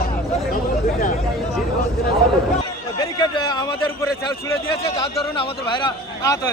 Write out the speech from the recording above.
Barricade আমাদের উপরে ছুড়ে দিয়েছে, যার দরুন আমাদের ভাইরা আহত।